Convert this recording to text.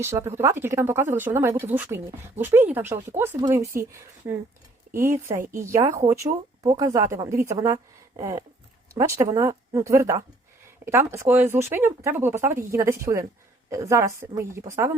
Вирішила приготувати, тільки там показували, що вона має бути в лушпині. В лушпині там ще оті коси були усі. І я хочу показати вам. Дивіться, вона, бачите, вона, ну, тверда. І там з лушпинням треба було поставити її на 10 хвилин. Зараз ми її поставимо.